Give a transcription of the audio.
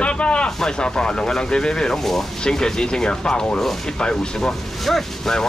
300。卖300，两个人加买买拢无，先客钱先赢150落，150块。来。